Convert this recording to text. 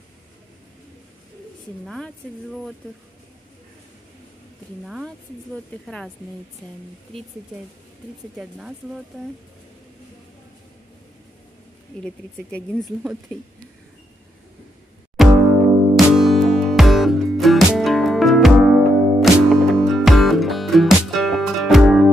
17 злотых, 13 злотых, разные цены. 30, 31 злотая или 31 злотый.